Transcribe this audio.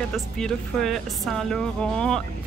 At this beautiful Saint Laurent.